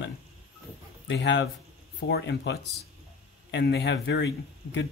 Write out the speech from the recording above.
They have 4 inputs, and they have very good